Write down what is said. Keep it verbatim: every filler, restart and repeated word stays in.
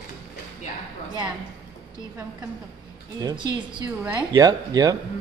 Yeah, roasted. Yeah. Cheese from Cumco. Yep. Cheese too, right? Yep, yep.